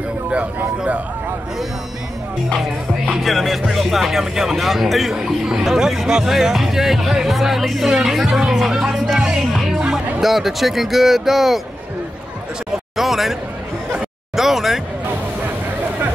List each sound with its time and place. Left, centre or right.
0.6 s speech: right
3.1 s speech: centre
5.1 s speech: centre
9.4 s music: centre
10.2 s speech: centre
12.9 s speech: centre
14.3 s a sound: centre